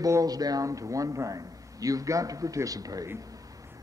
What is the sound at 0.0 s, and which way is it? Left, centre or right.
A man's voice, right.